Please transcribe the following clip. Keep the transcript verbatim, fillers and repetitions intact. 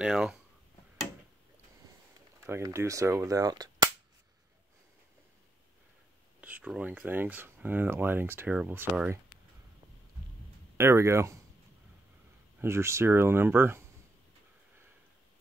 Now, if I can do so without destroying things. Eh, that lighting's terrible, sorry. There we go. There's your serial number.